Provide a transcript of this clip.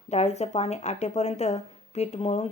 डाळीचं पाणी आटेपर्यंत पीठ मळून.